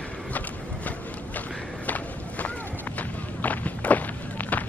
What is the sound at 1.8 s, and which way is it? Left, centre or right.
Walk, left.